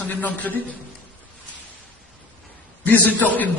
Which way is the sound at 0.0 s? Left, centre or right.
Left.